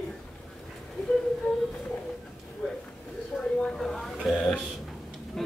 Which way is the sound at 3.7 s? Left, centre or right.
Centre.